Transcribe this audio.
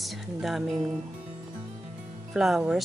Ang daming flowers.